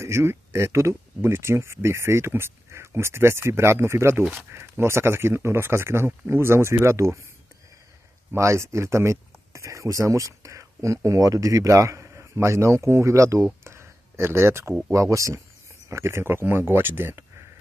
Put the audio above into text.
É tudo bonitinho, bem feito, como se tivesse vibrado no vibrador. No nosso caso aqui, nós não usamos vibrador. Mas ele também usamos um modo de vibrar, mas não com o vibrador elétrico ou algo assim. Aquele que a gente coloca um mangote dentro.